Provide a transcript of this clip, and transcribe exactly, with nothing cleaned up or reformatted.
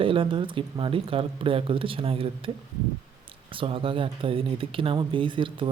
ಇಲ್ಲ ಅಂತಂದರೆ ಸ್ಕಿಪ್ ಮಾಡಿ. ಖಾರದ ಪುಡಿ ಹಾಕಿದ್ರೆ ಚೆನ್ನಾಗಿರುತ್ತೆ. ಸೊ ಹಾಗಾಗಿ ಹಾಕ್ತಾಯಿದ್ದೀನಿ. ಇದಕ್ಕೆ ನಾವು ಬೇಯಿಸಿರ್ತೇವಲ್ಲ.